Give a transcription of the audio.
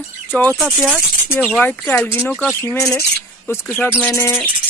चौथा पेयर ये व्हाइट का एल्बिनो का फीमेल है, उसके साथ मैंने।